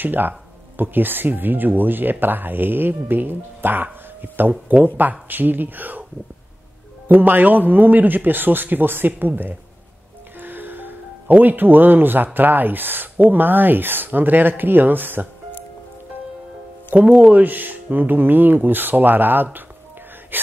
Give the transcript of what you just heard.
Porque esse vídeo hoje é para arrebentar. Então compartilhe com o maior número de pessoas que você puder. 8 anos atrás, ou mais, André era criança. Como hoje, num domingo ensolarado,